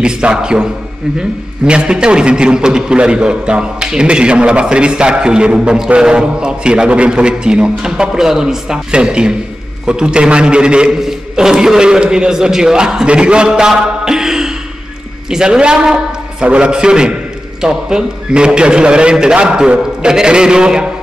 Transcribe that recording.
Pistacchio. Mi aspettavo di sentire un po' di più la ricotta. Sì. Invece diciamo la pasta di pistacchio gli ruba un po'. Un po'. Sì, la copre un pochettino. È un po' protagonista. Senti, con tutte le mani piene di Oh, io voglio il video sto giro. Di ricotta. Vi salutiamo. Sta colazione top. Mi è piaciuta veramente tanto e credo